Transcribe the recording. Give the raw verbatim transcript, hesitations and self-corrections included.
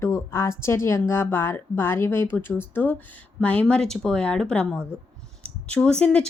ఆశ్చర్యంగా భార్యవైపు చూస్తూ మైమరిచిపోయాడు ప్రమోద్. చూసింది.